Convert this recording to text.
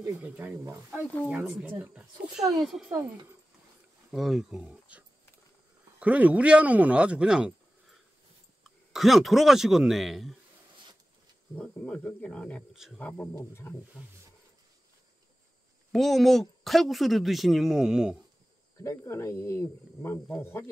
이렇게 자리 뭐. 아이고 진짜 속상해 속상해. 아이고. 참. 그러니 우리 아놈은 아주 그냥 돌아가시겠네. 뭐 그렇긴 하네. 밥을 먹으면 사니까. 뭐 칼국수를 드시니 뭐. 그러니까 이 뭐.